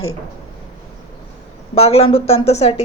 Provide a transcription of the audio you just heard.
आहे. बागलाण वृत्तांतसाठी.